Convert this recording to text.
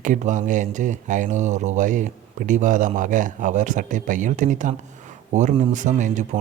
Ticket வாங்க என்று 500 ரூபாயை பிடிவாதமாக அவர் சட்டைப்பையில் திணித்தான். ஒரு நிமிஷம் என்று.